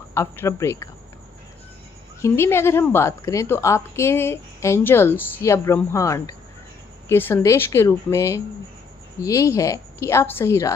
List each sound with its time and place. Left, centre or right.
0.1 s a woman's voice: centre
2.2 s a woman's voice: centre